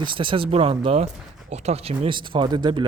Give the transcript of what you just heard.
İstəsəz buranı da otaq kimi istifadə edə bilərsiniz.